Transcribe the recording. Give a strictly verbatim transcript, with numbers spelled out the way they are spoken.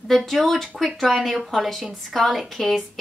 The George Quick Dry Nail Polish in Scarlet Kiss.